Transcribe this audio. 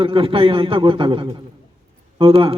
ಕಷ್ಟ ಏನಂತ ಗೊತ್ತಾಗುತ್ತೆ, ಹೌದಾ?